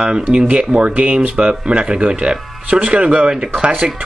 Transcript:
You can get more games, but we're not going to go into that. So we're just going to go into Classic.